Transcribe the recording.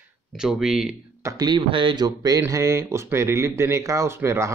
जो भी तकलीफ है, जो पेन है, उसमें रिलीफ देने का, उसमें राहत।